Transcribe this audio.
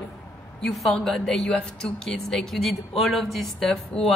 You forgot that you have two kids, like you did all of this stuff.